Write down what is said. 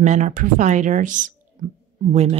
Men are providers, women